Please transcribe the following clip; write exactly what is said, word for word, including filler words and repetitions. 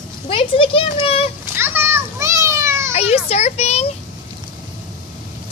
Wave to the camera. I'm a whale. Are you surfing?